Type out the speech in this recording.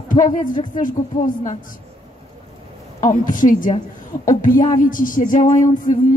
Powiedz, że chcesz Go poznać. On przyjdzie, objawi ci się działający w